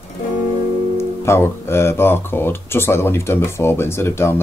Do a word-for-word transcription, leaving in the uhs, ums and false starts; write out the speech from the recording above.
Power uh, bar chord, just like the one you've done before, but instead of down